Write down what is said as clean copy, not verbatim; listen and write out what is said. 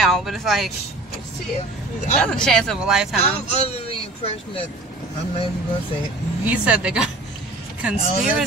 But it's like, that's a chance of a lifetime. I'm under the impression that I'm not even gonna say it. He said the conspiracy.